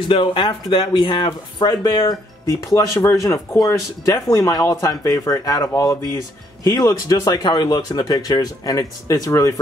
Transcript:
Though after that we have Fredbear, the plush version, of course, definitely my all-time favorite out of all of these. He looks just like how he looks in the pictures, and it's really